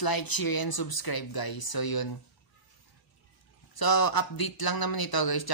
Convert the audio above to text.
Like, share, and subscribe guys. So yun. So update lang naman ito guys.